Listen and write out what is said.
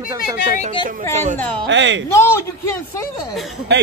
My very good friend, though. Hey. No, you can't say that. Hey.